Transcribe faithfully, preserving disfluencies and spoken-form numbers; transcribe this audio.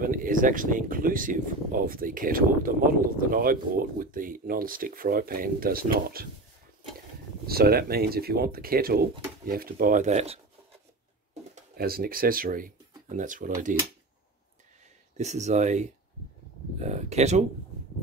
Is actually inclusive of the kettle. The model that I bought with the non-stick fry pan does not. So that means if you want the kettle, you have to buy that as an accessory, and that's what I did. This is a uh, kettle.